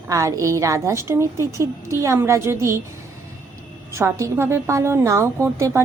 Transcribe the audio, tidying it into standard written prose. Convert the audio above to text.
আর এই রাধাষ্টমী তিথিটি আমরা যদি সঠিকভাবে পালন নাও করতে পারি।